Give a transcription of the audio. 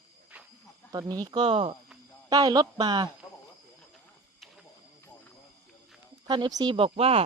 ตอนนี้ก็ได้รถมา ท่าน FC บอกว่า